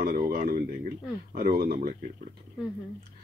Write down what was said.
രോഗാണുവിൻ്റെങ്കിൽ ആ രോഗം നമ്മളെ കീഴ്പ്പെടുത്തും.